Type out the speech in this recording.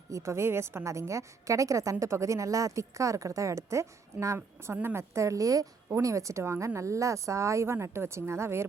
இப்போவே வேஸ்ட் பண்ணாதீங்க. கிடைக்கிற தண்டு பகுதி நல்லா திக்காக இருக்கிறதா எடுத்து நான் சொன்ன மெத்தட்லேயே ஊனி வச்சுட்டு வாங்க. நல்லா சாய்வாக நட்டு வச்சிங்கன்னா தான் வேர்.